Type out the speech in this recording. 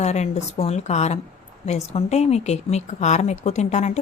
2 స్పూన్లు కారం వేసుకుంటే మీకు కారం ఎక్కువ తింటానంటే.